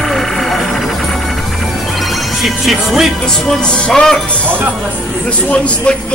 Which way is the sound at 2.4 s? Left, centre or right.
Centre.